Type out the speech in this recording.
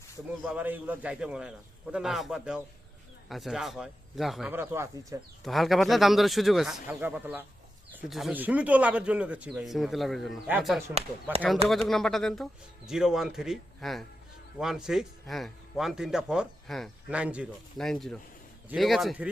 তো মোর বাবার এইগুলো যাইতে মনে হয় না, কোথায় না আব্বা দাও। যা হয়। যা হয়। আমরা তো আছি। তো হালকা পাতলা দাম দরের সুযোগ আছে। হালকা পাতলা। আমি কিছু সুযোগ। সীমিত লাভের জন্য দিচ্ছি ভাই। সীমিত লাভের জন্য। একবার সীমিত। এখন যোগাযোগ নাম্বারটা দেন তো। 013 16 1 3 4 90। 90। ঠিক আছে।